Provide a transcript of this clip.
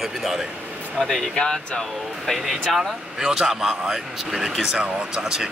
去邊度啊？我哋？我哋而家就俾你揸啦。俾我揸馬，唉，俾你見識下我揸車。